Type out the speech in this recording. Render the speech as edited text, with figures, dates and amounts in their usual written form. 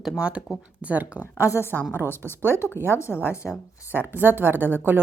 Тематику дзеркала. А за сам розпис плиток я взялася в серпні. Затвердили кольор.